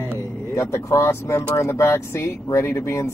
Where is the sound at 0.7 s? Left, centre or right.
Left.